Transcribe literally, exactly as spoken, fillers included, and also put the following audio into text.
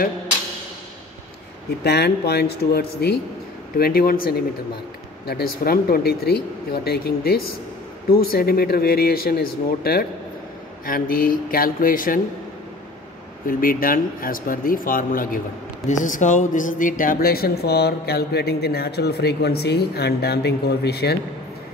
The pan points towards the twenty-one centimeter mark. That is from twenty-three you are taking this two centimeter variation is noted and the calculation will be done as per the formula given. This is how this is the tabulation for calculating the natural frequency and damping coefficient.